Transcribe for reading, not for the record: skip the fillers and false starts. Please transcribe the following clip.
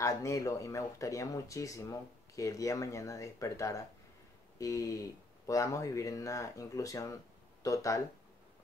Anhelo y me gustaría muchísimo que el día de mañana despertara y podamos vivir en una inclusión total.